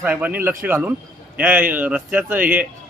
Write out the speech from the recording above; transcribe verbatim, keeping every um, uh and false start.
साहेबांनी लक्ष घालून या रस्त्याचं हे.